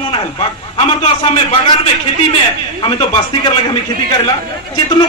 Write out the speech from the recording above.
ना है। हमार तो आसाम में बागान में खेती में हमें तो बस्ती कर लगे, हमें खेती करेला जितनो।